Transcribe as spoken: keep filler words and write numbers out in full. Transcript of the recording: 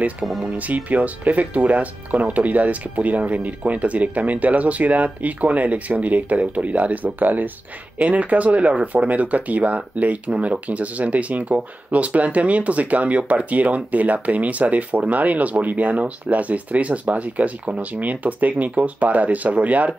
Como municipios, prefecturas, con autoridades que pudieran rendir cuentas directamente a la sociedad y con la elección directa de autoridades locales. En el caso de la reforma educativa, ley número quince sesenta y cinco, los planteamientos de cambio partieron de la premisa de formar en los bolivianos las destrezas básicas y conocimientos técnicos para desarrollar